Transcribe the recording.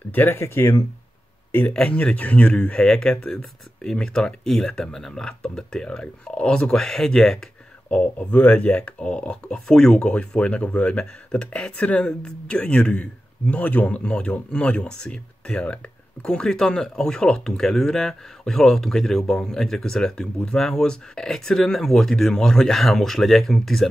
Gyerekek, én ennyire gyönyörű helyeket én még talán életemben nem láttam, de tényleg. Azok a hegyek, a völgyek, a folyók, ahogy folynak a völgybe, tehát egyszerűen gyönyörű, nagyon-nagyon-nagyon szép, tényleg. Konkrétan, ahogy haladtunk előre, hogy haladtunk egyre jobban, egyre közeledtünk Budvához, egyszerűen nem volt időm arra, hogy álmos legyek.